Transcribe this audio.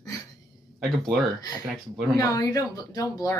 I could blur. I can actually blur. No, you don't blur.